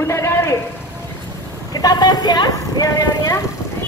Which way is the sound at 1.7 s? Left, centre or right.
Left.